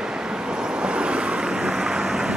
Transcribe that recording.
(no speech)